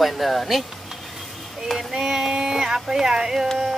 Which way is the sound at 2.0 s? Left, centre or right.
Centre.